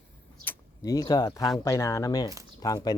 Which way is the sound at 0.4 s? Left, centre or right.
Centre.